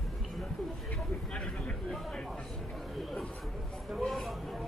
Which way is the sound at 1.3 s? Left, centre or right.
Left.